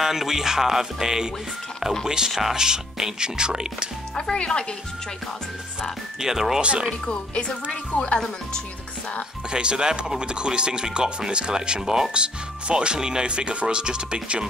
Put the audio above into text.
And we have a Whiscash Ancient Trait. I really like the Ancient Trait cards in this set. Yeah, they're awesome. They're really cool. It's a really cool element to the cassette. Okay, so they're probably the coolest things we got from this collection box. Fortunately, no figure for us, just a big jumbo.